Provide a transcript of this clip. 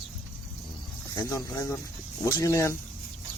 Kain doon, kain doon. Ubusin nyo na yan.